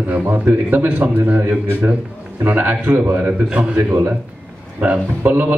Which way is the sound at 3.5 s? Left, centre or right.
Right.